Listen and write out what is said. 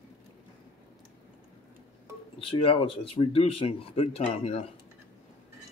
See how it's reducing big time here.